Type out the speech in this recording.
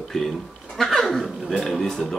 Pain, then at least the dog.